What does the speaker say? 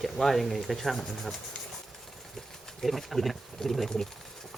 จะว่ายังไงก็ช่างนะครับ